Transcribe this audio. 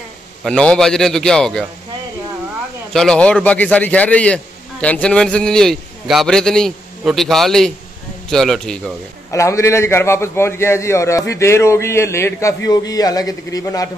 9 बज रहे हैं तो क्या हो गया? चलो, और बाकी सारी खैर रही है? टेंशन वेंशन नहीं हुई? घबरे तो नहीं? रोटी खा ली? चलो, ठीक हो गया। अल्हम्दुलिल्लाह जी, घर वापस पहुंच गया जी और काफ़ी देर हो गई है, लेट काफ़ी हो गई है, हालांकि तकरीबन 8।